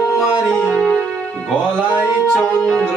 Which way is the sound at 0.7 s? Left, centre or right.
Centre.